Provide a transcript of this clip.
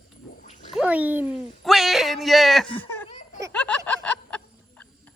Queen. Queen, yes.